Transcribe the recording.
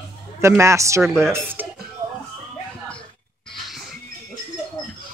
The master lift.